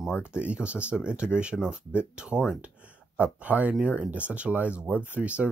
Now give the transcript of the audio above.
Marked the ecosystem integration of BitTorrent, a pioneer in decentralized Web3